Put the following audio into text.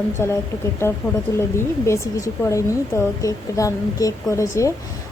চলো একটু কেকটার ফটো তুলে দিই, বেশি কিছু করেনি, তো কেক করেছে।